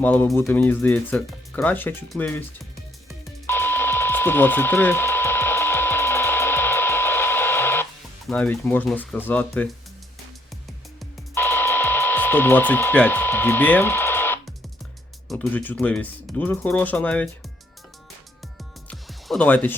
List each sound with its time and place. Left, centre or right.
0.0 s speech: centre
3.1 s music: centre
8.3 s speech: centre
11.0 s dental drill: centre
15.3 s speech: centre
18.9 s music: centre